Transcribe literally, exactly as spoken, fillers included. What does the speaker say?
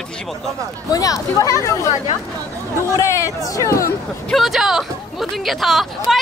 뒤집었다. 뭐냐, 이거 해야 되는 거 아니야? 노래, 춤, 표정 모든 게 다.